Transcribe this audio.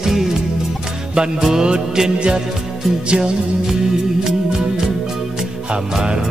Ban budin jat jangi hamar.